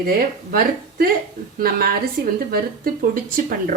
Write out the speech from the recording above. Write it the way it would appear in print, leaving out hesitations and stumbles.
இது வறுத்து நம்ம அரிசி வந்து வறுத்து பொடிச்சு பண்ணுறோம்.